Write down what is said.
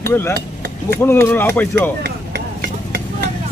இல்லை, உங்கள் ஃபோன் வந்து ஆஃப் ஆயிடுச்சோ?